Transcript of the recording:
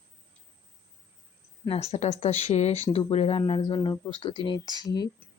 নাস্তা টাস্তা শেষ, দুপুরে রান্নার জন্য প্রস্তুতি নিচ্ছি।